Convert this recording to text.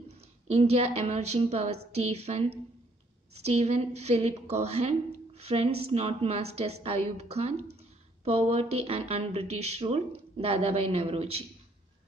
India Emerging Power Stephen Philip Cohen, Friends Not Masters Ayub Khan, Poverty and Un-British Rule Dadabhai Naoroji.